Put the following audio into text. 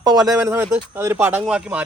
അപ്പോൾ വലുതായി വരുന്ന സമയത്ത് അതൊരു പടങ്ങുമാക്കി മാറ്റും.